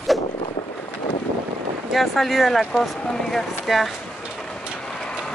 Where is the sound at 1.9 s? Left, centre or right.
Centre.